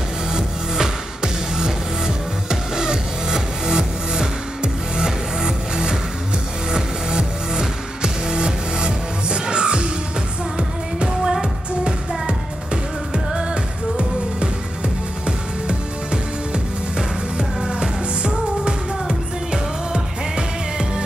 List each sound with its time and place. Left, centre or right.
0.3 s music: centre
11.0 s music: centre
13.1 s music: centre
17.4 s music: right